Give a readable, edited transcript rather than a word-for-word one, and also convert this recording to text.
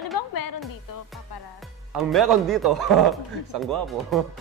Ano bang meron dito, Papa Ras? Ang meron dito, isang gwapo.